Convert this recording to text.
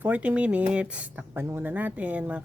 40 minutes, takpan muna natin, mga.